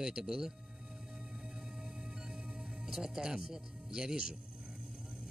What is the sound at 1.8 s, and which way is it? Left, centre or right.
Music, centre.